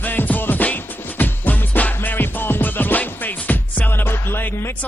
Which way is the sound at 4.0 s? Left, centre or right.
Left.